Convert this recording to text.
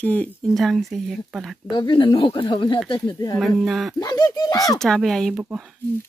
ꯁꯤ ꯏꯟꯁꯥꯡꯁꯦ ꯍꯦꯛꯄ ꯂꯥꯛꯄ꯫ ꯗꯣꯕꯤꯅ ꯅꯣꯛꯀꯗꯕꯅꯦ, ꯑꯇꯩꯅꯗꯤ ꯍꯥꯏꯔꯣꯏ꯫ ꯃꯅꯥ ꯁꯤ ꯆꯥꯕ ꯌꯥꯏꯌꯦꯕꯀꯣ꯫